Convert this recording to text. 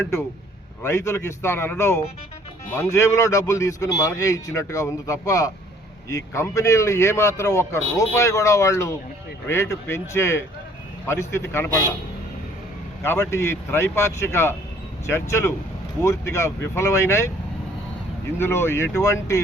రైతులకు ఇస్తాననడం మన జేబులో డబ్బులు తీసుకుని మనకే ఇచ్చినట్టుగా ఉంది తప్ప ఈ కంపెనీలను ఏమాత్రం ఒక్క రూపాయి కూడా వాళ్ళు రేటు పెంచే పరిస్థితి కనపడలా. కాబట్టి ఈ త్రైపాక్షిక చర్చలు పూర్తిగా విఫలమైనాయి. ఇందులో ఎటువంటి